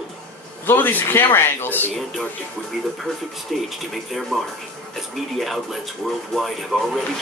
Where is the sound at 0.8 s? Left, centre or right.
Left.